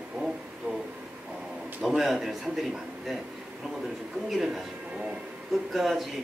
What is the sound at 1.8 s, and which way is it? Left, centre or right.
A man's voice, centre.